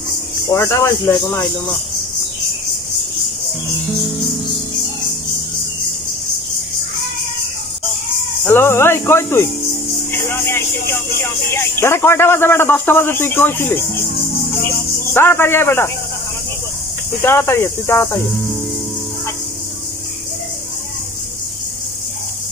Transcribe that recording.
কয়টা বাজলো এখন আইলো না। হ্যালো, এই কই তুই? বেটা কয়টা বাজে বেটা? 10টা বাজে, তুই কই ছিলি? তাড়াতাড়ি আয় বেটা, তুই তাড়াতাড়ি আয়, তুই তাড়াতাড়ি আয়।